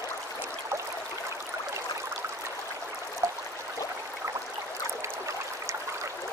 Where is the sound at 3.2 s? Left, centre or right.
Right.